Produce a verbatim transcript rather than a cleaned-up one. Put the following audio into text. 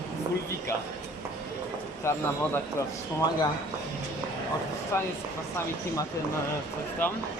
Fulvica. Czarna woda, która wspomaga oczyszczanie z kwasami, klimatem, coś tam.